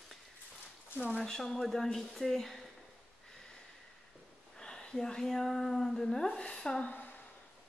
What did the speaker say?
Dans la chambre d'invité, il n'y a rien de neuf.